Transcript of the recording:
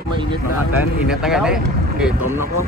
Mainit na. Mga 10, init na gani. Gutom na ko.